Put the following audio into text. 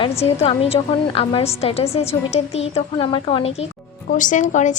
আর যেহেতু আমি যখন আমার স্ট্যাটাসে ছবিটা দিই তখন আমাকে অনেকেই কোশ্চেন করে।